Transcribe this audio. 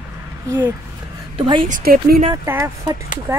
ये। तो भाई स्टेपनी ना टायर फट चुका है।